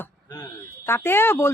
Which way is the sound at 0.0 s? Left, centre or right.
Centre.